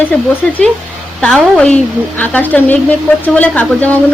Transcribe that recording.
এসে বসেছি, তাও ওই আকাশটা মেঘ মেঘ করছে বলে কাপড় জামাগুলো।